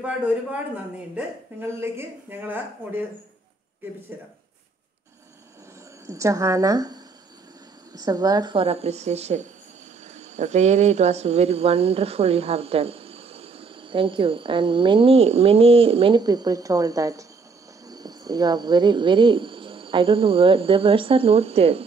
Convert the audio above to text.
ഒരുപാട് ഒരുപാട് നന്ദിയുണ്ട്. നിങ്ങളിലേക്ക് ഞങ്ങൾ ആ audio കേൾപ്പിച്ചു തരാം. Johanna, it's a word for appreciation. Really, it was very wonderful you have done. Thank you. And many, many, many people told that you are very, very, I don't know, the words are not there.